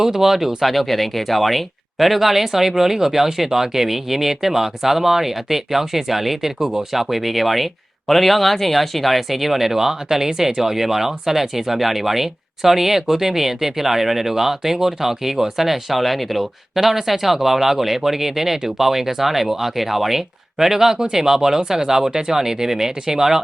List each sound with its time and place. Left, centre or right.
0.0 s speech: centre